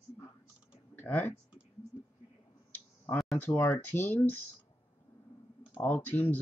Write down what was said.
Okay. On to our teams. All teams.